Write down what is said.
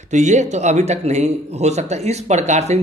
तो ये तो अभी तक नहीं हो सकता। इस प्रकार से।